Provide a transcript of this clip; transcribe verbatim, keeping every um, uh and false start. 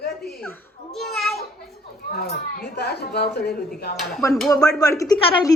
ती हो, मी तर अशीच बावचडेल होती कामाला. पण गो बडबड किती करायली.